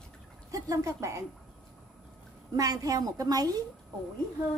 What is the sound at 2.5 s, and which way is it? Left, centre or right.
A woman's voice, right.